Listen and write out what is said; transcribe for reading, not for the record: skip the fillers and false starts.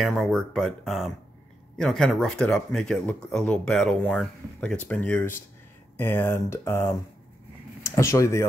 Camera work, but you know, kind of roughed it up, make it look a little battle worn, like it's been used. And I'll show you the